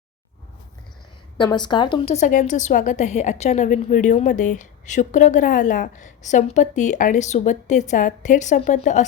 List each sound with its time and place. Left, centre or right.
1.4 s a woman's voice: centre